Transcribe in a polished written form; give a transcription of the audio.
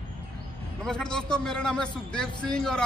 नमस्कार दोस्तों, मेरा नाम है सुखदेव सिंह और।